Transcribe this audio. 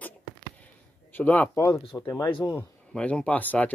Deixa eu dar uma pausa, pessoal. Tem mais um Passat.